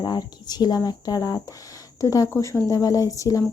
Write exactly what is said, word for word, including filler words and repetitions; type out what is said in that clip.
আর কি ছিলাম একটা রাত। তো দেখো সন্ধ্যাবেলা এসেছিলাম।